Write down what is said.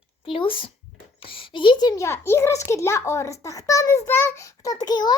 Плюс. Введіть ім'я іграшки для Ореста. Хто не знає, хто такий.